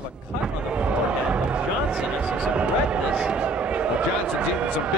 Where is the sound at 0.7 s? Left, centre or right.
Right.